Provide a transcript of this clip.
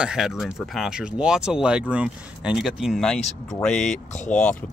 Headroom for passengers, lots of leg room, and you get the nice gray cloth with